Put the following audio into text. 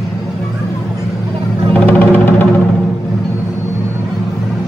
(no speech)